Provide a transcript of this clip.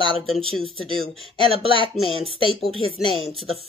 Lot of them choose to do, and a black man stapled his name to the